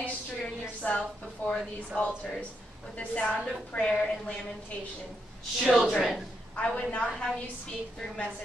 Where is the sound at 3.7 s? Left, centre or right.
Left.